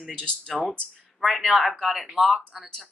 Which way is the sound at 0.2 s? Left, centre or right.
Centre.